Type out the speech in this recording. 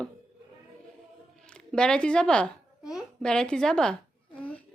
বেড়াইতে যাবা? বেড়াইতে যাবা?